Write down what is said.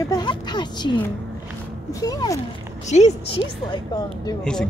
Back patching. Yeah. She's like gonna do a He's a